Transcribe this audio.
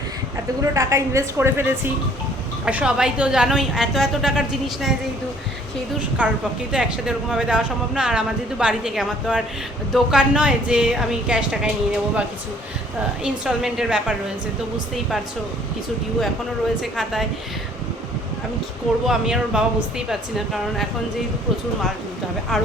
এতগুলো টাকা ইনভেস্ট করে ফেলেছি, আর সবাই তো জানোই এত এত টাকার জিনিস নেয় যেহেতু, সেহেতু কারোর পক্ষেই তো একসাথে ওরকমভাবে দেওয়া সম্ভব না। আর আমার যেহেতু বাড়ি থেকে, আমার তো আর দোকান নয় যে আমি ক্যাশ টাকায় নিয়ে নেবো বা কিছু, ইনস্টলমেন্টের ব্যাপার রয়েছে, তো বুঝতেই পারছো কিছু ডিউ এখনও রয়েছে খাতায়। আমি কী করবো আমি আর ওর বাবা বুঝতেই পারছি না, কারণ এখন যেহেতু প্রচুর মাল তুলতে হবে আরও।